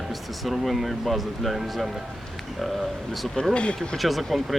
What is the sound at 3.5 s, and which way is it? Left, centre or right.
Speech, left.